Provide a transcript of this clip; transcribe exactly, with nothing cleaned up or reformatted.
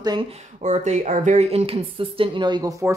Or if they are very inconsistent, you know, you go four.